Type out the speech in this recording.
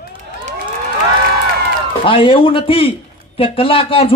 આ એવું નથી કે કલાકાર.